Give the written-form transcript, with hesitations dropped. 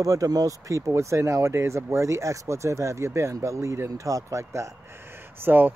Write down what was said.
To most people would say nowadays of where the expletive have you been, but Lee didn't talk like that. So.